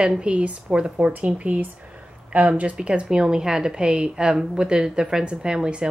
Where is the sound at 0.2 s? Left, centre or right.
Right.